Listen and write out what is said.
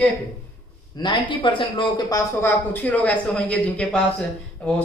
90% लोगों के पास होगा, कुछ ही लोग ऐसे होंगे जिनके पास वो।